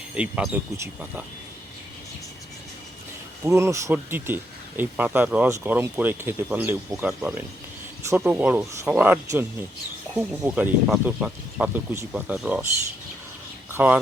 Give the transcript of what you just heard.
এই পাথরকুচি পাতা। পুরনো সর্দিতে এই পাতার রস গরম করে খেতে পারলে উপকার পাবেন। ছোট বড় সবার জন্যে খুব উপকারী পাথরকুচি পাতার রস খাওয়ার।